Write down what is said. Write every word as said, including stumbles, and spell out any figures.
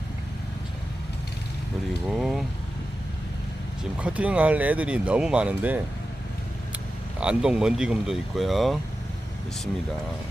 그리고 지금 커팅할 애들이 너무 많은데 안동 먼디금도 있고요. 있습니다.